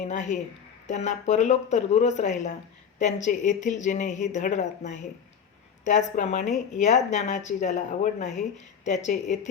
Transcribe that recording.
नाही त्यांना परलोक तर दूरच राहिला, त्यांचे येथील जिणेही धड राहत नाही. त्याचप्रमाणे या ज्ञानाची ज्याला आवड नाही त्याचे येथील.